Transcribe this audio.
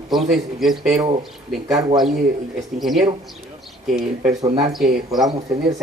Entonces yo espero, le encargo ahí, este ingeniero, que el personal que podamos tener.